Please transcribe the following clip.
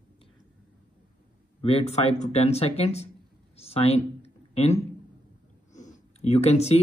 Wait 5 to 10 seconds. Sign in. You can see.